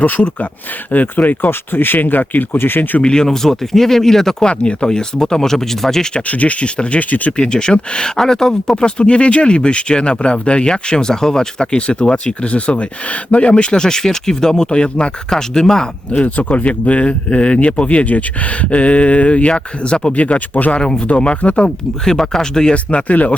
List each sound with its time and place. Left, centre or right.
0.0 s speech: left
3.0 s speech: left
3.2 s speech: centre
4.4 s speech: left
6.2 s speech: left
7.4 s speech: left
8.7 s speech: left
16.1 s speech: left
20.1 s speech: left
22.0 s speech: centre
22.7 s speech: left